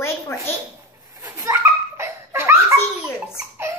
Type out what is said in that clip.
Awake for 18 years.